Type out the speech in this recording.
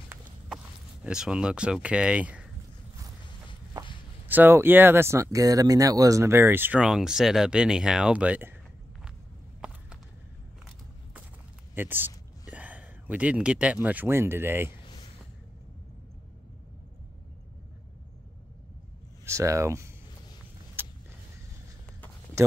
This one looks okay. So, yeah, that's not good. I mean, that wasn't a very strong setup anyhow, but we didn't get that much wind today. So,